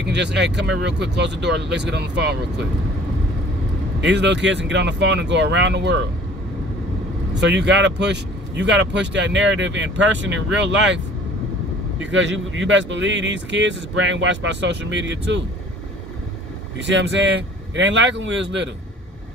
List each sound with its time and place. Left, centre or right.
0.0 s speech: right
4.0 s speech: right
7.3 s speech: right
12.0 s speech: right
16.7 s speech: right